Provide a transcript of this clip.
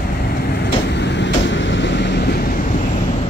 (no speech)